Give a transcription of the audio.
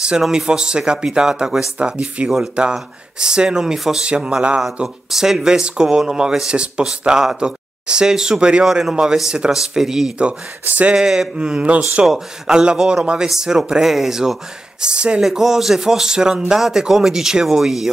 Se non mi fosse capitata questa difficoltà, se non mi fossi ammalato, se il vescovo non mi avesse spostato, se il superiore non mi avesse trasferito, se, non so, al lavoro mi avessero preso, se le cose fossero andate come dicevo io.